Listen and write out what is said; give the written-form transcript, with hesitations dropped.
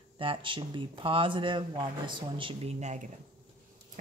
That should be positive, while this one should be negative.